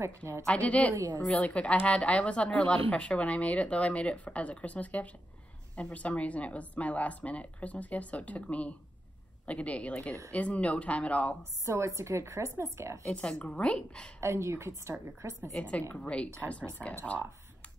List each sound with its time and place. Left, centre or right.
0.5 s a woman's voice: centre
0.9 s a woman's voice: right
1.4 s a woman's voice: centre
11.6 s a woman's voice: right
13.0 s a woman's voice: centre
14.2 s a woman's voice: right
15.5 s a woman's voice: centre